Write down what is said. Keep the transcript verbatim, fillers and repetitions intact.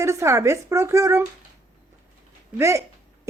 Serbest bırakıyorum. Ve